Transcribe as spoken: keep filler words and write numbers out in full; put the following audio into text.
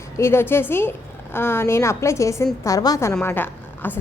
ఇది వచ్చేసి నేను అప్లై చేసిన తర్వాత అనమాట. అసలు.